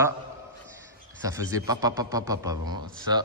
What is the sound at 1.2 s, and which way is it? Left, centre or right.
Speech, centre.